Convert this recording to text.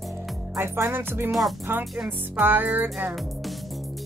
I find them to be more punk inspired and